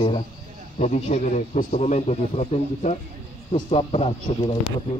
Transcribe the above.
Per ricevere questo momento di fraternità, questo abbraccio direi proprio.